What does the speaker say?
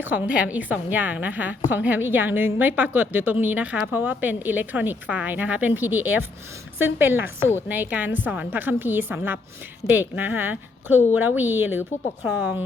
ของแถมอีก 2 อย่างนะคะ ของแถมอีกอย่างหนึ่งไม่ปรากฏอยู่ตรงนี้นะคะ เพราะว่าเป็น electronic file นะคะ เป็น PDF ซึ่งเป็นหลักสูตรในการสอนพระคัมภีร์สำหรับเด็กนะคะ ครูระวีหรือผู้ปกครอง